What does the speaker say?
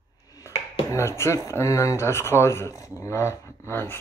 And that's it, and then just close it, you know, nice.